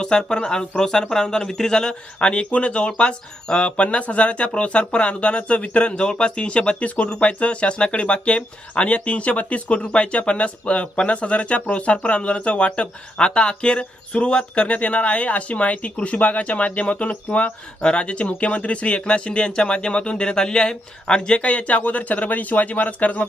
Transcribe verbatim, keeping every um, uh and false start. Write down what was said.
प्रोत्साहनपर प्रोत्साहनपर अनुदान वितरित झालं आणि एकूण जवळपास पन्नास हजाराच्या प्रोत्साहनपर अनुदानाचं वितरण जवळपास तीनशे बत्तीस कोटी रुपयाचं शासनाकडे बाकी आहे आणि या तीनशे बत्तीस कोटी रुपयाच्या पन्नास पन्नास हजाराच्या प्रोत्साहनपर अनुदानाचं वाटप आता अखेर सुरुवात करण्यात येणार आहे, अशी माहिती कृषी विभागाच्या माध्यमातून किंवा राज्याचे मुख्यमंत्री श्री एकनाथ शिंदे यांच्या माध्यमातून देण्यात आलेली आहे. आणि जे काही याच्या अगोदर छत्रपती शिवाजी महाराज कर्जमाफी.